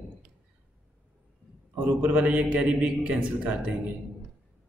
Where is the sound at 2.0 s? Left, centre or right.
Right.